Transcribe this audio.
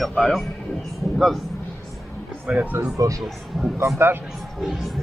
A pálya, igaz? Meg egyszer az utolsó pukkantást.